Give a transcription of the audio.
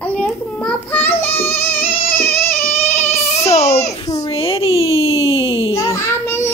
I look my polish. So pretty. No, I'm.